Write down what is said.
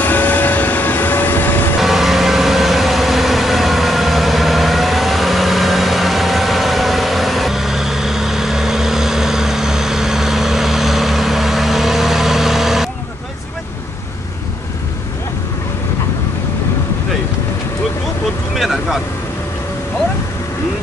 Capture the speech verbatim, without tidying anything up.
ខ្លួនជួខ្លួនជួមានហើយគាត់។